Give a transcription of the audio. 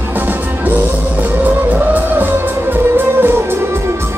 (no speech)